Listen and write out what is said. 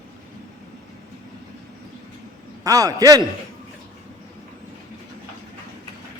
อ้าวกิน